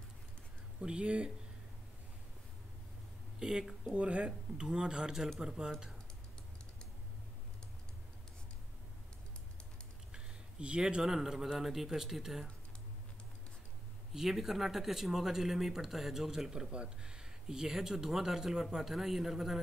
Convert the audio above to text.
और ये एक और है धुआंधार जलप्रपात, ये जो है ना नर्मदा नदी पर स्थित है। ये भी कर्नाटक के शिमोगा जिले में ही पड़ता है जोग जलप्रपात। यह जो धुआंधार जलप्रपात है ना, ये नर्मदा।